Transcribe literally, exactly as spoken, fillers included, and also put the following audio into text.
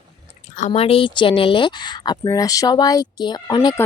আমার এই চ্যানেলে আপনারা সবাইকে অনেক।